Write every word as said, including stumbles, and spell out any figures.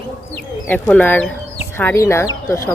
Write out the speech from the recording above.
এখন আর ছাড়ি না। তো সব।